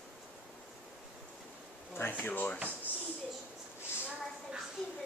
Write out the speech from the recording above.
Thank you, Lord.